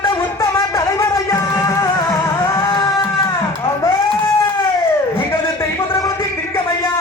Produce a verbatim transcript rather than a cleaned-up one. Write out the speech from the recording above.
உத்தம தலைவர் ஐயா, எங்களது தெய்வ சிங்கம் ஐயா.